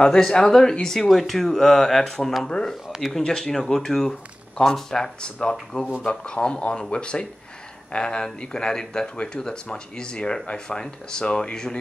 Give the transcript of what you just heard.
There's another easy way to add phone number. You can just, you know, go to contacts.google.com on a website, and you can add it that way too. That's much easier, I find. So usually